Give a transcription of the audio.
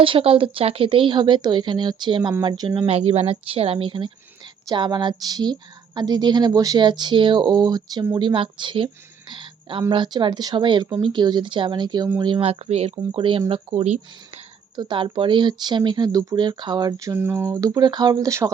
সকাল তো চা খেতেই হবে। তো এখানে হচ্ছে মাম্মার জন্য ম্যাগি বানাচ্ছি আর আমি এখানে চা বানাচ্ছি। আর দিদি এখানে বসে আছে, ও হচ্ছে মুড়ি মাখছে। আমরা হচ্ছে বাড়িতে সবাই এরকমই, কেউ যদি চা বানায় কেউ মুড়ি মাখবে, এরকম করেই আমরা করি। তো তারপরেই হচ্ছে আমি এখানে দুপুরের খাওয়ার জন্য, দুপুরের খাওয়ার বলতে সকাল।